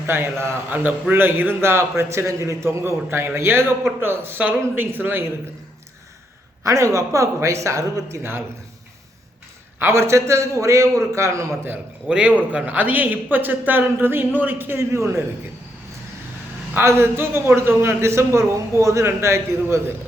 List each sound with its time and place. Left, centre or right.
0.1 s a man's voice: right
6.7 s a man's voice: right
8.2 s a man's voice: right
9.8 s a man's voice: right
12.0 s a man's voice: centre
12.3 s a man's voice: centre
12.6 s a man's voice: right
16.7 s a man's voice: right